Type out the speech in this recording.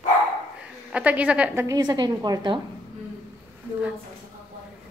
At tag-isa kayo ng kwarto? Duwa sa kwarto.